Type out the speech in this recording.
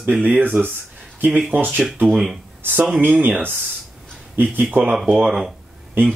Belezas que me constituem são minhas e que colaboram em